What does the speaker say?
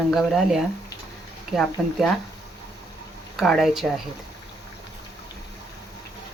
रंगावर आल्या की आपण त्या काढायच्या आहेत.